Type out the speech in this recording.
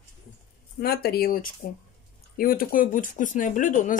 На тарелочку. И вот такое будет вкусное блюдо у нас.